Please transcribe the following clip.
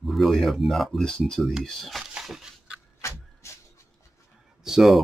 Really have not listened to these. So,